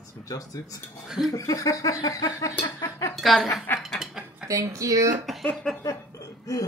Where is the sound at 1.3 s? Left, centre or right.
Left.